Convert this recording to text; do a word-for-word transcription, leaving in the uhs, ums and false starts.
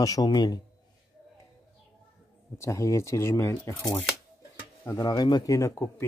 شوميلي. وتحياتي لجميع الاخوان. هذا راه غير ماكينة copie.